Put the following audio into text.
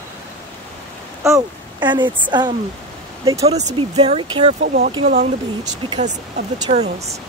Oh, and it's, they told us to be very careful walking along the beach because of the turtles.